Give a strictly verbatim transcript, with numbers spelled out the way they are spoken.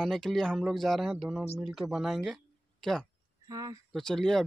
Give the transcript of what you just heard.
आने के लिए हम लोग जा रहे हैं, दोनों मिल के बनाएंगे क्या। हाँ। तो चलिए।